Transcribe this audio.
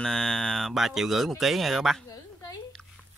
3,5 triệu một ký nha các bác.